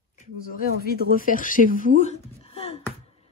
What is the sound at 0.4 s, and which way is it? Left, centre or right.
Speech, left.